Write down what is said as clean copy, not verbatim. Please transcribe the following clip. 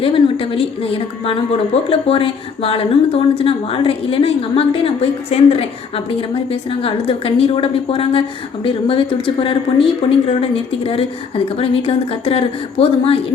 இறைவன் விட்ட வழி, நான் எனக்கு பணம் போன போக்கில் போகிறேன், வாழணும்னு தோணுச்சுன்னா வாழ்கிறேன், இல்லைன்னா எங்கள் அம்மாக்கிட்டே நான் போய் சேர்ந்துடுறேன் அப்படிங்கிற மாதிரி பேசுகிறாங்க. அழுத கண்ணீரோடு அப்படி போகிறாங்க. அப்படியே ரொம்பவே துடிச்சு போகிறாரு. பொன்னிங்கிறோட நிறுத்திக்கிறாரு. அதுக்கப்புறம் வீட்டில் வந்து கத்துறாரு, போதுமா,